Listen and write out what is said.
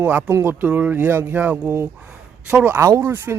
아픈 것들을 이야기하고 서로 아우를 수 있는.